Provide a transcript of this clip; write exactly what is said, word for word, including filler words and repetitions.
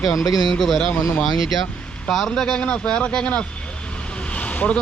ഉണ്ടെങ്കിൽ നിങ്ങൾക്ക് വരാൻ, വന്ന് വാങ്ങിക്കാം. കാറിന്റെ ഒക്കെ എങ്ങനെയാ? സ്പെയറൊക്കെ എങ്ങനെയാ കൊടുക്കുന്നത്?